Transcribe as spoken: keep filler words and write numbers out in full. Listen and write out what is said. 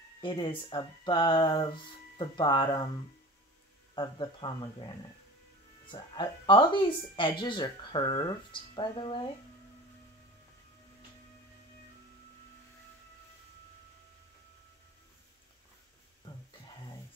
It is above the bottom of the pomegranate. So I, all these edges are curved, by the way. Okay.